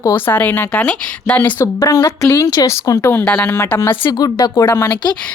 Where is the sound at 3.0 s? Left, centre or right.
Left.